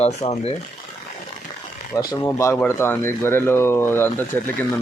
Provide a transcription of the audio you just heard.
వస్తుంది. వర్షము బాగా పడుతుంది. గొర్రెలు అంతా చెట్ల కింద.